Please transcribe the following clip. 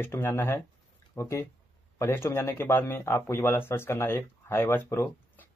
Store में जाना है। Okay, play store में जाने के बाद में आपको ये वाला सर्च करना है एक high watch pro.